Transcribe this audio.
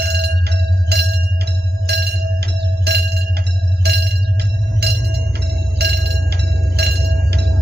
(no speech)